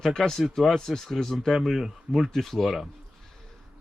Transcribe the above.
Така ситуація з хризантемою мультифлора.